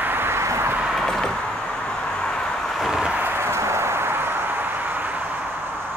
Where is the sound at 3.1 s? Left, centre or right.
Right.